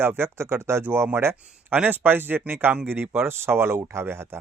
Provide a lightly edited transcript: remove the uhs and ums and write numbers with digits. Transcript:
વ્યક્ત કરતા જોવા મળ્યા અને સ્પાઇસ જેટની કામગીરી પર સવાલો ઉઠાવ્યા હતા.